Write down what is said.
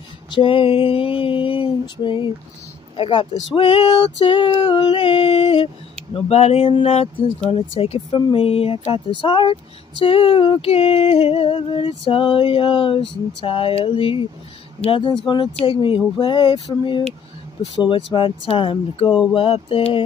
Change me. I got this will to live. Nobody and nothing's gonna take it from me. I got this heart to give, and it's all yours entirely. Nothing's gonna take me away from you before it's my time to go up there.